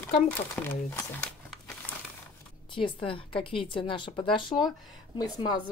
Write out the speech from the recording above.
Кому как нравится. Тесто, как видите, наше подошло. Мы смазываем.